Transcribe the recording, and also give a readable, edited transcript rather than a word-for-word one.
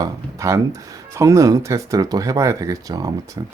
단 성능 테스트를 또 해봐야 되겠죠. 아무튼.